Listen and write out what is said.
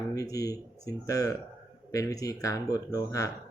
วิธีซินเตอร์ เป็นวิธีการบดโลหะ